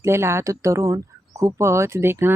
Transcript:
असलेला तो तरुण खूपच देखणा.